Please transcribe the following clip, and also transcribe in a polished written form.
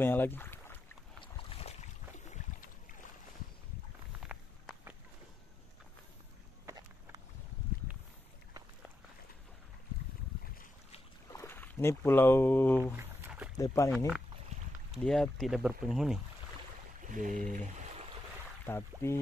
Lagi. Ini pulau depan ini dia tidak berpenghuni, tapi.